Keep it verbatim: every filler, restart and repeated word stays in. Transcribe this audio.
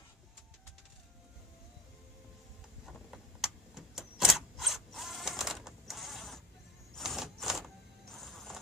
(no speech)